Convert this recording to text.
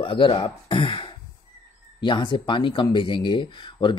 अगर आप यहाँ से पानी कम भेजेंगे और।